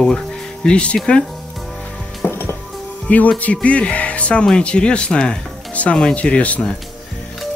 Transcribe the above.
Листика. И вот теперь самое интересное.